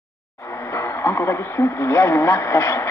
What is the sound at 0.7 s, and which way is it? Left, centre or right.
Speech, left.